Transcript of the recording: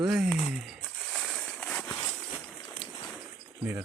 ย นี่แหละ